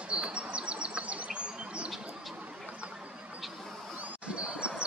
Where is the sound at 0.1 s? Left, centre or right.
Right.